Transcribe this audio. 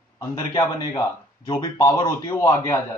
अंदर क्या बनेगा, जो भी पावर होती है वो आगे आ जाती है।